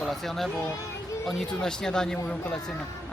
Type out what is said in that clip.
Colazione, bo oni tu na śniadanie mówią colazione.